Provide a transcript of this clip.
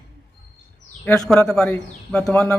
Arrest করাতে পারি বা তোমার নামে।